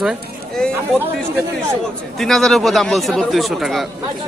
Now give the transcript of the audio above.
ভাই? এই 32-3300 বলছে। 3000-এর উপর দাম বলছে, 3200 টাকা।